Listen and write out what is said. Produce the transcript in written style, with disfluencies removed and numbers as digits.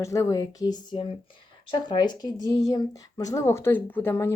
Можливо, якісь шахрайські дії, можливо, хтось буде маніпулювати.